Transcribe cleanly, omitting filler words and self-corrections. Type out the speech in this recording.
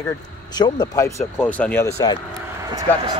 Show them the pipes up close on the other side. It's got the